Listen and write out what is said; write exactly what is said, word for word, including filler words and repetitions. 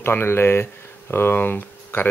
Butoanele uh, care